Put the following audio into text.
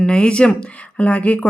నైజం, అలాగే.